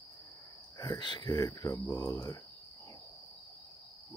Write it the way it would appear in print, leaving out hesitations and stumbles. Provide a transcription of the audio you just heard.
Escaped a bullet.